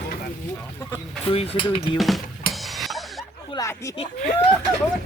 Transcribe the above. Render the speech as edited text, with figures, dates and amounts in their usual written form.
ซุยสะดุยดิว ผู้ไร